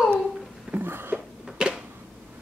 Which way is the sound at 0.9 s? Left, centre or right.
Right.